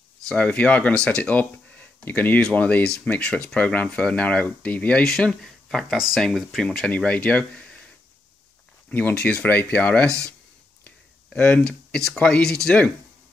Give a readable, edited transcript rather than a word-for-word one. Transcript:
So if you are going to set it up, you're going to use one of these, make sure it's programmed for narrow deviation. In fact, that's the same with pretty much any radio you want to use for APRS. And it's quite easy to do.